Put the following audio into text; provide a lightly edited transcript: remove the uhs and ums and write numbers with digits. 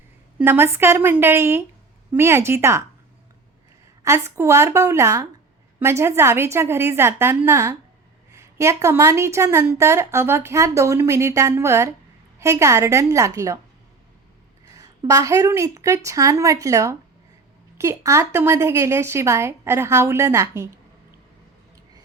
नमस्कार मंडळी, मी अजिता. आज कुवारबावला माझ्या जावेच्या घरी जाताना या कमानीच्या नंतर अवघ्या 2 मिनिटांवर हे गार्डन लागलं. बाहेरून इतकं छान वाटलं की आतमध्ये गेल्याशिवाय राहवलं नाही.